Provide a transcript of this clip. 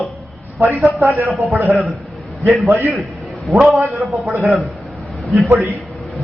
ஸ்பரிசத்தால் நிரப்பப்படுகிறது, என் வயிறு உணவால் நிரப்பப்படுகிறது. இப்படி.